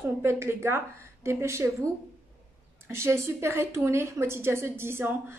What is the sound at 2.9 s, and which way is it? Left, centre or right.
A woman's voice, right.